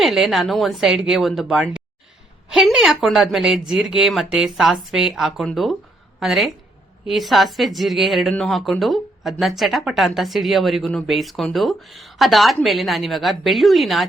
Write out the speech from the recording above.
ಮೇಲೆ ನಾನು ಒಂದ್ ಸೈಡ್ಗೆ ಒಂದು ಬಾಂಡಿ ಎಣ್ಣೆ ಹಾಕೊಂಡಾದ್ಮೇಲೆ ಜೀರಿಗೆ ಮತ್ತೆ ಸಾಸಿವೆ ಹಾಕೊಂಡು, ಅಂದ್ರೆ ಈ ಸಾಸಿವೆ ಜೀರಿಗೆ ಎರಡನ್ನೂ ಹಾಕೊಂಡು ಅದನ್ನ ಚಟಪಟ ಅಂತ ಸಿಡಿಯೋವರೆಗೂ ಬೇಯಿಸ್ಕೊಂಡು, ಅದಾದ್ಮೇಲೆ ನಾನಿವಾಗ ಬೆಳ್ಳುಳ್ಳಿನ.